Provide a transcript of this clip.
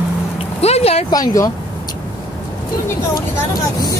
그게 알빵이죠. 그러니까 우리나라가.